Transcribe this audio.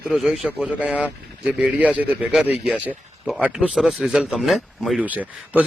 મિત્રો, જોઈ શકો છો કે અહીંયા જે બેડિયા છે તે ભેગા થઈ ગયા છે. તો આટલું સરસ રિઝલ્ટ તમને મળ્યું છે. તો.